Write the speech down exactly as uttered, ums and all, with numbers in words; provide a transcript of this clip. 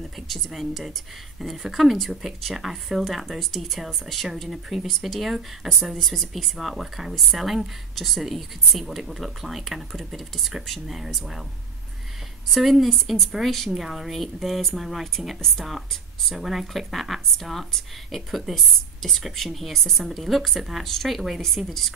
The pictures have ended. And then if I come into a picture, I filled out those details that I showed in a previous video, as though this was a piece of artwork I was selling, just so that you could see what it would look like, and I put a bit of description there as well. So in this inspiration gallery, there's my writing at the start. So when I click that at start, it put this description here. So somebody looks at that straight away, they see the description.